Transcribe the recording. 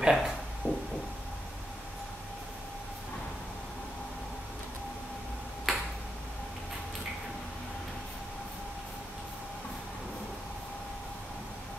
Pack.